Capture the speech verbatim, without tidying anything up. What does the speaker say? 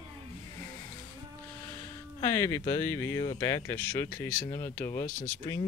Hi everybody, we are back at Showcase Cinema Deluxe in Spring.